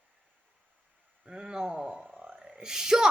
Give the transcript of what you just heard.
Ну, що?